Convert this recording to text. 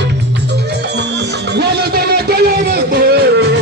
Wọlé gbẹlẹ gbẹlẹ mọ̀ pé.